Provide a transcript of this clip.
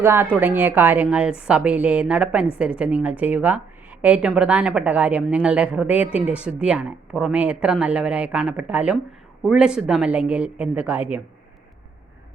തുടങ്ങിയ കാര്യങ്ങൾ സഭയിലെ നടപ്പനുസരിച്ച് നിങ്ങൾ ചെയ്യുക. ഏറ്റവും പ്രധാനപ്പെട്ട കാര്യം നിങ്ങളുടെ ഹൃദയത്തിന്റെ ശുദ്ധിയാണ്. പുറമേ എത്ര നല്ലവരായി കാണപ്പെട്ടാലും ഉള്ള ശുദ്ധമല്ലെങ്കിൽ എന്ത് കാര്യം?